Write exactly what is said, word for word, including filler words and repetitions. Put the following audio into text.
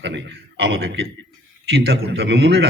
নেই। আমাদেরকে চিন্তা করতে হবে, মনে।